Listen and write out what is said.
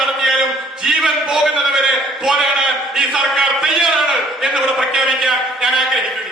നടത്തിയാലും ജീവൻ പോകുന്നത് വരെ പോരാടാൻ ഈ സർക്കാർ തയ്യാറാണ് എന്നിവിടെ പ്രഖ്യാപിക്കാൻ ഞാൻ ആഗ്രഹിക്കുന്നു.